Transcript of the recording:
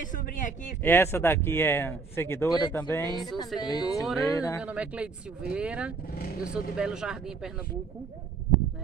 Sobrinha aqui. Essa daqui é seguidora Cleide também. Sou seguidora, meu nome é Cleide Silveira, eu sou de Belo Jardim, Pernambuco.